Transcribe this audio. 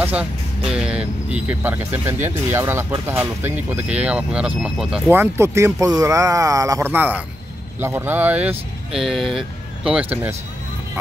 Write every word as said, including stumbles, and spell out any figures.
Eh, y que para que estén pendientes y abran las puertas a los técnicos de que lleguen a vacunar a sus mascotas. ¿Cuánto tiempo durará la jornada? La jornada es eh, todo este mes.